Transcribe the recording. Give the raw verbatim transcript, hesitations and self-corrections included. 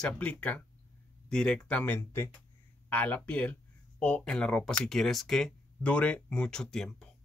Se aplica directamente a la piel o en la ropa si quieres que dure mucho tiempo.